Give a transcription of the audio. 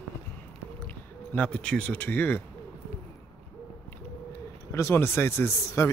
And happy Tuesday to you. I just want to say it is very